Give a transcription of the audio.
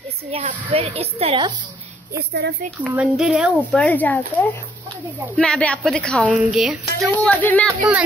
इस यहाँ पर इस तरफ एक मंदिर है, ऊपर जाकर मैं अभी आपको दिखाऊंगी। तो अभी मैं आपको।